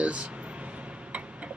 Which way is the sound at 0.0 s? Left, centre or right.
Right.